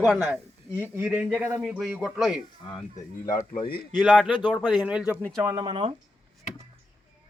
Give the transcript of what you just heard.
అన్న ఈ రేంజే కదా మీకు ఈ గుట్టలో. అంతే, ఈ లాట్లో. ఈ లాట్లో దూడ 15,000 చొప్పున ఇచ్చామన్న మనం.